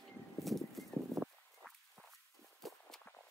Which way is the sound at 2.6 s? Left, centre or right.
Centre.